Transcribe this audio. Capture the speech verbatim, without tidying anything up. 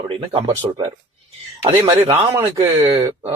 அப்படின்னு கம்பர் சொல்றாரு. அதே மாதிரி ராமனுக்கு.